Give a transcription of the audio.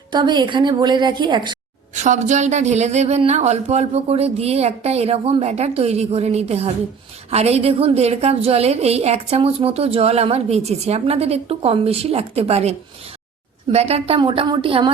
তবে এখানে বলে রাখি, সব জলটা ঢেলে দেবেন না, অল্প অল্প করে দিয়ে একটা এরকম ব্যাটার তৈরি করে নিতে হবে। আর এই দেখুন, 1.5 কাপ জলের এই 1 চামচ মতো জল আমার বেঁচেছে, আপনাদের একটু কম বেশি লাগতে পারে। ব্যাটারটা মোটামুটি আমার।